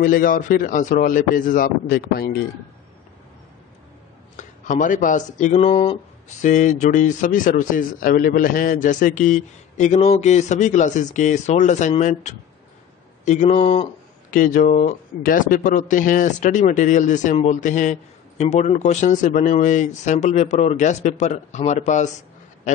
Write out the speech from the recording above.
मिलेगा और फिर आंसर वाले पेजेस आप देख पाएंगे। हमारे पास इग्नू से जुड़ी सभी सर्विसेज अवेलेबल हैं, जैसे कि इग्नू के सभी क्लासेस के सोल्ड असाइनमेंट, इग्नू के जो गैस पेपर होते हैं, स्टडी मटेरियल जिसे हम बोलते हैं, इंपॉर्टेंट क्वेश्चन से बने हुए सैम्पल पेपर और गैस पेपर हमारे पास।